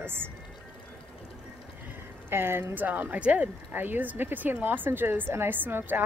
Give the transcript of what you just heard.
And I did. I used nicotine lozenges and I smoked.